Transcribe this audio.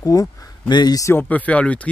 Mais ici, on peut faire le tri.